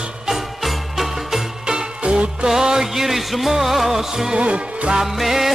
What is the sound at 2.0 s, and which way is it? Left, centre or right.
Music, right.